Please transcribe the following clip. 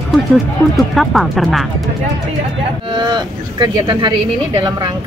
Khusus untuk kapal ternak. Kegiatan hari ini nih dalam rangka